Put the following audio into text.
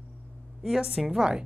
E assim vai.